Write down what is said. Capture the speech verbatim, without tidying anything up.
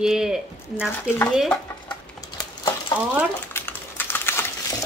ये नव के लिए। और।